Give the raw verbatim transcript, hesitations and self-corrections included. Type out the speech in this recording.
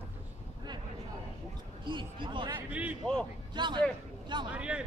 Chi? Chi vuole? Oh, chiama, chiama.